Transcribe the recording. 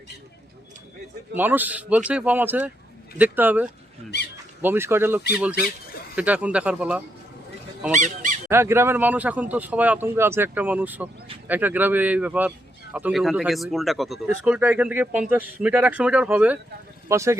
মানুষ বলছে বম আছে, দেখতে হবে। বম স্কোয়াডের লোক কি বলছে সেটা এখন দেখার পালা আমাদের। হ্যাঁ, গ্রামের মানুষ এখন তো সবাই আতঙ্কে আছে। একটা মানুষ একটা গ্রামে এই ব্যাপার আতঙ্কের মধ্যে এখান থেকে থাকবে। স্কুলটা কত দূর? স্কুলটা এখান থেকে 50 মিটার 100 মিটার হবে পাশে।